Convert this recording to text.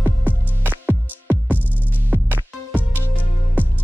(no speech)